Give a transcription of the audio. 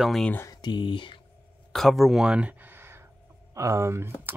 Selling the cover one.